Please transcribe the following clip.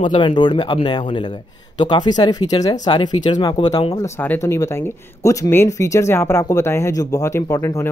मतलब एंड्रॉइड में अब नया होने लगा है। तो काफ़ी सारे फीचर्स हैं, सारे फीचर्स मैं आपको बताऊंगा, मतलब सारे तो नहीं बताएंगे, कुछ मेन फीचर्स यहाँ पर आपको बताए हैं जो बहुत इंपॉर्टेंट होने।